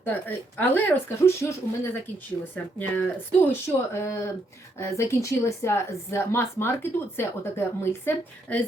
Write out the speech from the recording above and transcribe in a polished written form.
Але розкажу, що ж у мене закінчилося. З того, що закінчилося з мас-маркету, це отаке мильце.